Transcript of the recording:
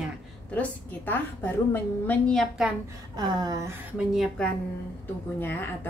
Terus kita baru menyiapkan tungkunya atau